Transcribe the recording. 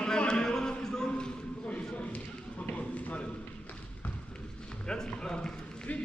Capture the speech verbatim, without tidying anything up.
Jetzt?